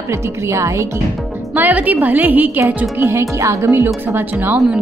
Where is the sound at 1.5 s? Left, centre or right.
Right.